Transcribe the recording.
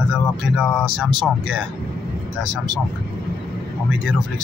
هذا واقيلا سامسونج، كاع تاع سامسونج هم يديروا في.